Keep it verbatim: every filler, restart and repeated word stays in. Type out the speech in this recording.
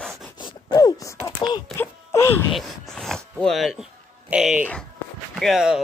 It was a joke.